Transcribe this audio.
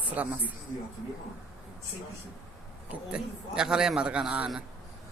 Sıramaz. Gitti. Yakalayamadık anı.